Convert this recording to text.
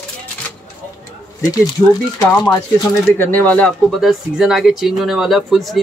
देखिए जो भी काम आज के समय पे करने वाला है, आपको पता है सीजन आगे चेंज होने वाला है, फुल स्लीव।